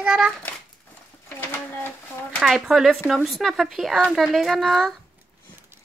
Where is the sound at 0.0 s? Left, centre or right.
Right.